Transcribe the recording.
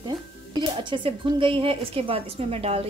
ये अच्छे से भुन गई है। इसके बाद इसमें मैं डाल रही